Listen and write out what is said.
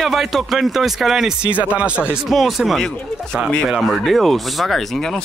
Vai tocando então Skyline cinza, tá na sua responsa, hein, mano? Comigo. Tá, pelo amor de Deus. Vou devagarzinho, eu não